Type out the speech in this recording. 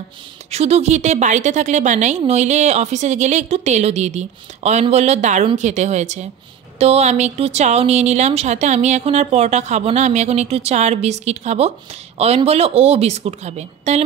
শুধু ঘিতে বাড়িতে থাকলে বানাই, নইলে অফিসে গেলে একটু তেলও দিয়ে দিই। অয়ন বলল দারুণ খেতে হয়েছে। তো আমি একটু চাও নিয়ে নিলাম সাথে। আমি এখন আর পরোটা খাবো না, আমি এখন একটু চা আর বিস্কিট খাবো। অয়ন বললো ও বিস্কুট খাবে। তাহলে।